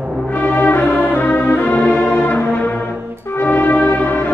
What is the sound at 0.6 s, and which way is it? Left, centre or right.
Music, left.